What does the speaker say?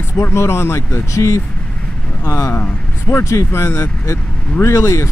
Sport mode on like the Chief, Sport Chief, man, that it really is.